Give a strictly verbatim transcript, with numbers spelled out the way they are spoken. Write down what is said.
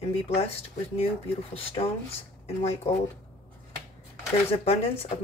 and be blessed with new beautiful stones and white gold. There is abundance of